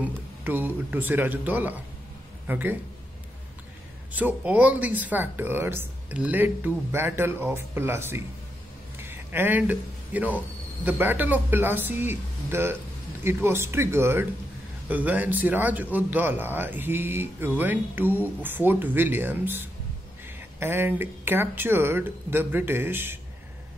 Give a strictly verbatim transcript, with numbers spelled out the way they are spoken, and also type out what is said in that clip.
To, to Siraj ud-Daulah. Okay. So all these factors led to Battle of Plassey. And you know, the Battle of Plassey, the it was triggered when Siraj ud-Daulah, he went to Fort Williams and captured the British.